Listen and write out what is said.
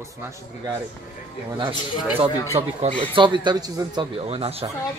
Ovo su naši drugari. Ovo je naš Cobi Korlo. Cobi, tebi ću zovem Cobi, ovo je naša.